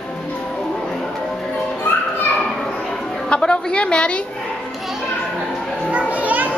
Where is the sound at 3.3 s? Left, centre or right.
Centre.